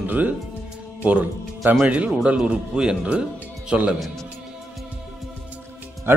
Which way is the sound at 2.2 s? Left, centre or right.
Centre.